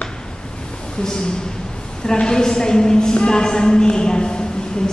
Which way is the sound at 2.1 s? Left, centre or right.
Centre.